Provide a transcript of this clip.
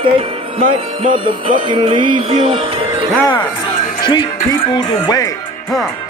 They might motherfucking leave you. Huh? Treat people the way, huh?